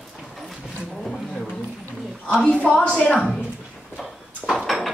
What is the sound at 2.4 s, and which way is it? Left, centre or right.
Speech, left.